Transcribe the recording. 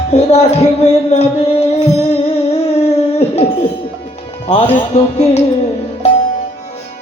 রাখবে না রে। আর তোকে।